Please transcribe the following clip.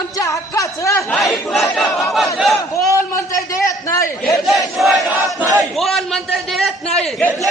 आमच्या हक्काचं नाही कुणाच्या बापाचं. कोण म्हणतंय देत नाही? घेतल्याशिवाय राहत नाही. कोण म्हणतंय देत नाही?